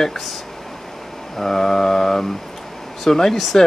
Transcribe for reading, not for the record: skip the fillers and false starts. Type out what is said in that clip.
So 96.